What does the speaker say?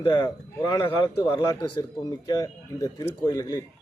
இந்த புராண காலத்து வரலாற்று சிறப்புமிக்க இந்த திருக்கோயில்களில்.